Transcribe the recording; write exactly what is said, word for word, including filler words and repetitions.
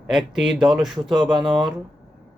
একটি দলসুত বানর।